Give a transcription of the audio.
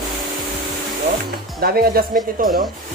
No? Daming adjustment nito, no?